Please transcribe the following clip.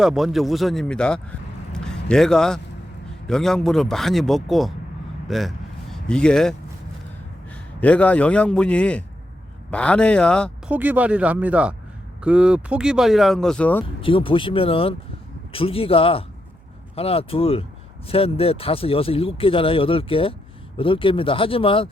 먼저 우선입니다. 얘가 영양분을 많이 먹고, 네, 이게 얘가 영양분이 많아야 포기발이를 합니다. 그 포기발이라는 것은 지금 보시면은 줄기가 하나, 둘, 셋, 넷, 다섯, 여섯, 일곱 개잖아요. 여덟 개, 여덟 개입니다. 하지만